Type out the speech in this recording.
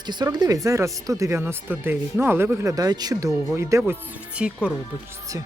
249, зараз 199. Ну, але виглядає чудово. Іде ось в цій коробочці.